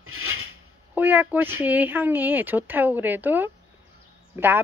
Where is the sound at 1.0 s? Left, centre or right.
Centre.